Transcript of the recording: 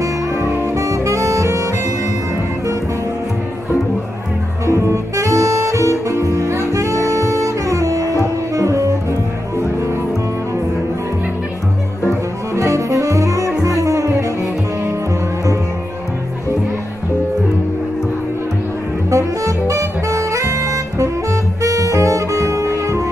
(no speech)